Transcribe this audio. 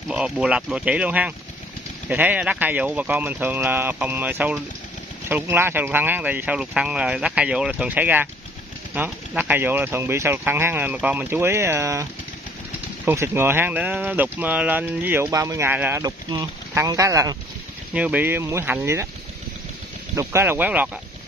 Bùa lạch bùa chỉ luôn ha. Thì thấy đất hai vụ bà con mình thường là phòng sâu sâu cuốn lá, sâu lục thân ha, tại vì sâu lục thân là đất hai vụ là thường xảy ra. Đó, đất hai vụ là thường bị sâu lục thân ha, bà con mình chú ý phun xịt ngừa ha, để nó đục lên, ví dụ 30 ngày là đục thân cái là như bị mũi hành vậy đó, đục cái là quéo lọt.